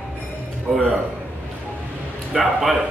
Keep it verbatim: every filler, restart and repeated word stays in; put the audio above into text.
Oh yeah. That bite.